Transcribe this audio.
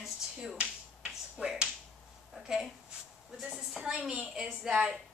2 squared. Okay? What this is telling me is that